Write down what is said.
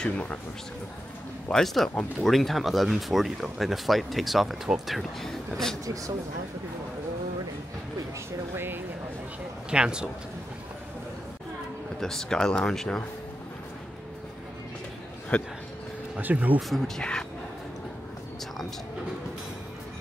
2 more hours to go. Why is the onboarding time 11:40 though? And the flight takes off at 12:30. Because it takes so long for people to board and put your shit away and all that shit. Cancelled. At the Sky Lounge now. But why is there no food? Yeah. Tom's.